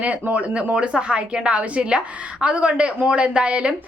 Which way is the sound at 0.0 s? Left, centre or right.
Right.